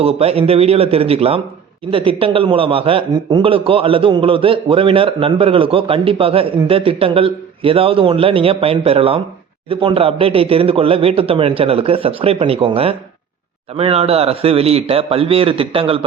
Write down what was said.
தொகுப்பை இந்த வீடியோவில் தெரிஞ்சுக்கலாம். இந்த திட்டங்கள் மூலமாக உங்களுக்கோ அல்லது உங்களது உறவினர் நண்பர்களுக்கோ கண்டிப்பாக இந்த திட்டங்கள் ஏதாவது ஒன்றில் நீங்கள் பயன்பெறலாம். இது போன்ற அப்டேட்டை தெரிந்து கொள்ள வேட்டு தமிழன் சேனலுக்கு சப்ஸ்கிரைப் பண்ணிக்கோங்க. தமிழ்நாடு அரசு வெளியிட்ட பல்வேறு திட்டங்கள்.